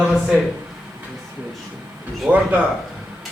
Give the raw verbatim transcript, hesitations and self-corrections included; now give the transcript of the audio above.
Василь. Горда.